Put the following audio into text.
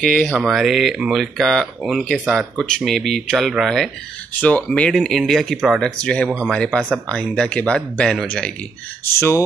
कि हमारे मुल्क का उनके साथ कुछ में भी चल रहा है। So made in India की प्रोडक्ट्स जो है वो हमारे पास अब आइंदा के बाद बैन हो जाएगी। सो।